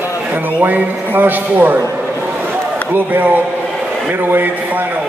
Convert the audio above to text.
And Wayne Ashford, blue belt, middleweight final.